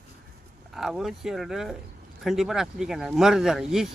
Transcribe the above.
अहो, शेरड खंडीभर असली का नाही, मर जरा.